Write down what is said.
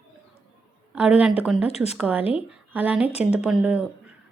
అడుగంటకుండా చూసుకోవాలి. అలానే చింతపండు.